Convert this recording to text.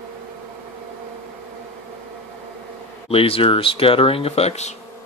Laser scattering effects.